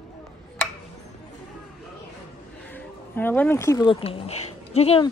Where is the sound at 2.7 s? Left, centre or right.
Centre.